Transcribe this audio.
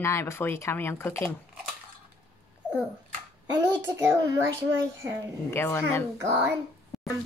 Now before you carry on cooking. Oh, I need to go and wash my hands. Go on then. Hang on.